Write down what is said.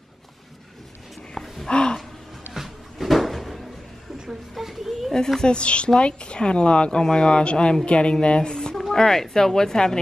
This is a Schleich catalog. Oh my gosh, I'm getting this. All right, so what's happening?